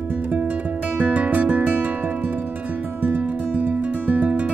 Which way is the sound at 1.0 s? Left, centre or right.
Right.